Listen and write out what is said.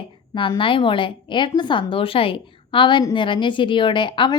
നന്നായി മോളെ, ഏട്ടന് സന്തോഷായി. അവൻ നിറഞ്ഞ ചിരിയോടെ അവളെ.